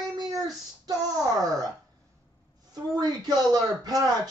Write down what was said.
Premier Star three-color patch.